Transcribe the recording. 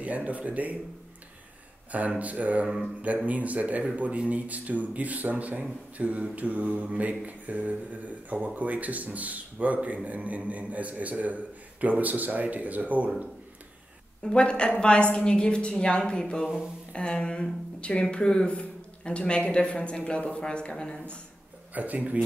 The end of the day. And that means that everybody needs to give something to make our coexistence work as a global society as a whole. What advice can you give to young people to improve and to make a difference in global forest governance? I think we